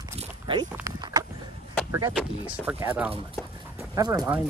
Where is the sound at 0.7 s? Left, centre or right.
Centre.